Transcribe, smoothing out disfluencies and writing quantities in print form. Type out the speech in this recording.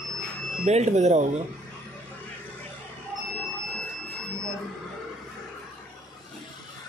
Belt बज रहा होगा।